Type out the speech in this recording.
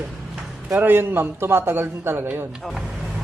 Pero yun, ma'am, tumatagal din talaga yun.